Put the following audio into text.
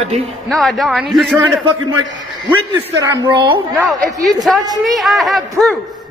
ID? No, I don't. I need you to trying to fucking like witness that I'm wrong. No, if you touch me, I have proof.